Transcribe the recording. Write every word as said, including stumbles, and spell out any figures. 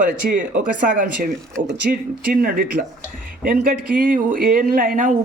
చి ఒక సగం చెవి ఒక చి చిన్నది ఇట్లా. వెనకటికి ఏళ్ళైనా.